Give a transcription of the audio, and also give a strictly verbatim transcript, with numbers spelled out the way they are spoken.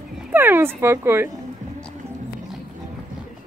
Daj mu spokój.